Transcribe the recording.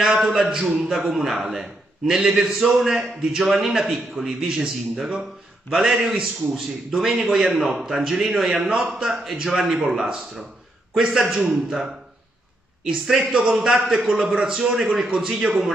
La giunta comunale, nelle persone di Giovannina Piccoli, vice sindaco, Valerio Viscusi, Domenico Iannotta, Angelino Iannotta e Giovanni Pollastro. Questa giunta, in stretto contatto e collaborazione con il Consiglio Comunale,